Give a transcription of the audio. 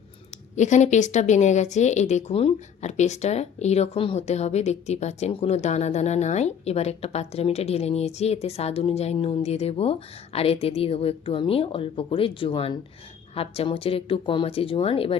এখানে পেস্টটা বেনে গেছে, এই দেখুন। আর পেস্টটা এইরকম হতে হবে, দেখতেই পাচ্ছেন কোনো দানা দানা নাই। এবার একটা পাত্রে আমি এটা ঢেলে নিয়েছি। এতে স্বাদ অনুযায়ী নুন দিয়ে দেবো, আর এতে দিয়ে দেবো একটু আমি অল্প করে জোয়ান, হাফ চামচের একটু কম আছে জোয়ান। এবার